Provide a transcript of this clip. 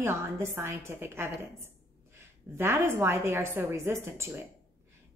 Beyond the scientific evidence. That is why they are so resistant to it.